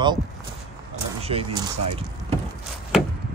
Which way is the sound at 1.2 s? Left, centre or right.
Centre.